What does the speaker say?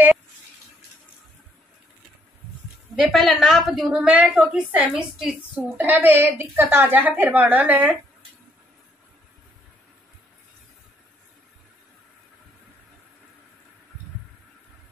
वे पहले नाप दूं हूं मैं, क्योंकि semi stitch suit है वे, दिक्कत आ जा है फिर बाणा ने।